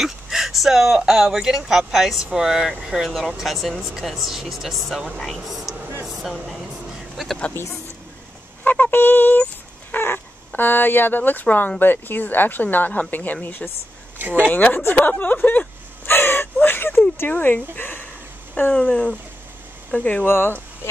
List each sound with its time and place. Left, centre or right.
0.0 s speech: centre
6.0 s a sound: centre
6.3 s speech: centre
8.6 s speech: left
14.1 s speech: right
14.5 s speech: left
16.1 s speech: left
18.7 s speech: left
20.2 s speech: left